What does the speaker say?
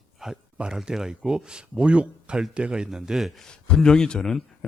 말할 때가 있고 모욕할 때가 있는데 분명히 저는